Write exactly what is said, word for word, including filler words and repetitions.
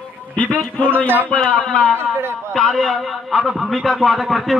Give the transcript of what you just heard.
विवेकपूर्ण यहाँ पर अपना कार्य, अपना भूमिका को अदा करते।